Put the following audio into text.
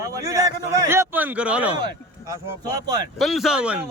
53 કરો, હાલો. 54. 55.